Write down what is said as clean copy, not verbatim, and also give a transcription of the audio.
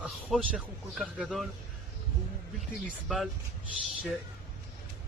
החושך הוא כל כך גדול והוא בלתי נסבל.